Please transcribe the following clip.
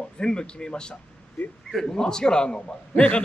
全部決めました。そんな力あんのお前。ね、監。